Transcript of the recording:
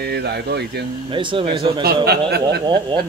来都已经没事没事没事，我。